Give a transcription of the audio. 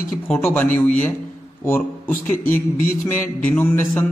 की फोटो बनी हुई है और उसके एक बीच में डिनोमिनेशन।